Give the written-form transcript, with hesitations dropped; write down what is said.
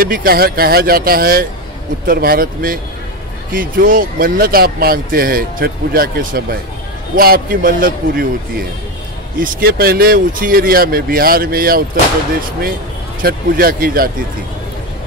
भी कहा जाता है उत्तर भारत में कि जो मन्नत आप मांगते हैं छठ पूजा के समय, वो आपकी मन्नत पूरी होती है। इसके पहले उसी एरिया में, बिहार में या उत्तर प्रदेश में छठ पूजा की जाती थी।